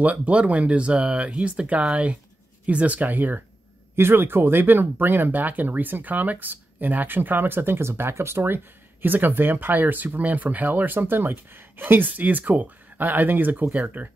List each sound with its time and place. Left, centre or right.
0.0 s speech: centre